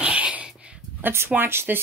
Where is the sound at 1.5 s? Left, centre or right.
Right.